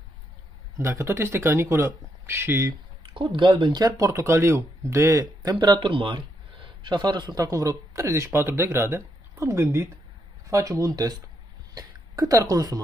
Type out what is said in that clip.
Dacă tot este caniculă și cod galben, chiar portocaliu, de temperaturi mari, și afară sunt acum vreo 34 de grade, m-am gândit, facem un test. Cât ar consuma?